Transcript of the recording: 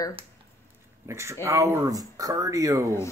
An extra hour of cardio.